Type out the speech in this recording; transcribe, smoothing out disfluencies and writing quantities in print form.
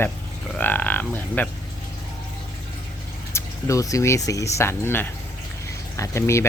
แบบ เหมือนแบบ ดูสิมีสีสันนะ อาจจะมีแบบ